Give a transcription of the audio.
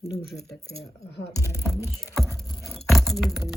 Дуже таке гарна річ. Слідуючий.